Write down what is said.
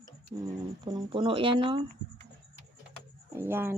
Punong-puno yan, no? Ayan.